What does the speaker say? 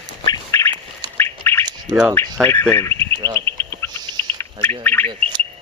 يلا هاي الثاني. برافو. هيا.